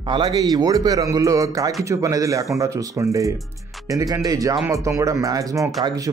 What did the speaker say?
అలాగే ఈ ఓడిపోయే రంగుల్లో కాకి చూపు అనేది లేకుండా చూసుకోండి. ఎందుకంటే ఈ జామ్ మొత్తం కూడా మ్యాక్సిమం కాకి చూపు.